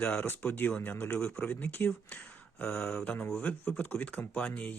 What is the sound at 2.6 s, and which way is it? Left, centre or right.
Speech, centre.